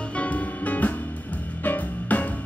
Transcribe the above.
(no speech)